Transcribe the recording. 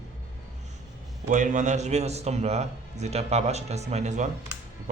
ওয়াইয়ের মান আসবে হচ্ছে তোমরা যেটা পাবা সেটা হচ্ছে -1।